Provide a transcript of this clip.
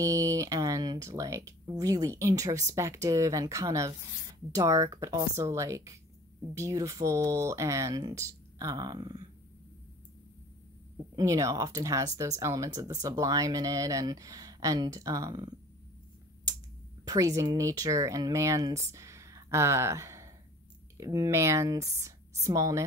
And like really introspective and kind of dark, but also like beautiful and, you know, often has those elements of the sublime in it, and praising nature and man's smallness.